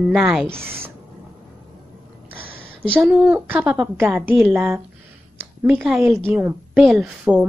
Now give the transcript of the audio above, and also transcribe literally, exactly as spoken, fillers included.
Nice. Jan nou kapab ap gade la, Michael gen yon bèl fòm.